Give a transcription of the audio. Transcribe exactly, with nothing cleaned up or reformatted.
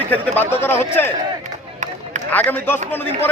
পরীক্ষা দিতে বাধ্য করা হচ্ছে। আগামী দশ পনেরো দিন পরে।